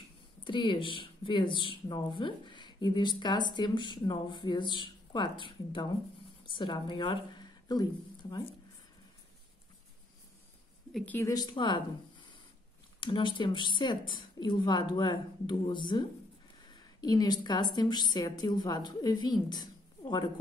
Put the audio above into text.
3 vezes 9 e neste caso temos 9 vezes 4. Então, será maior ali, está bem? Aqui deste lado nós temos 7 elevado a 12 e neste caso temos 7 elevado a 20. Ora,